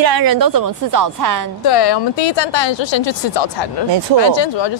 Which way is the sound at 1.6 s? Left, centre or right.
Left.